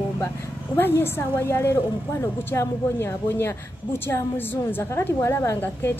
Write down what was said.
Kuba ye essaawa ya leero omukwano gukyamubonyaabonya, gukyamuzunza. Kakati bw'alaba nga Kate.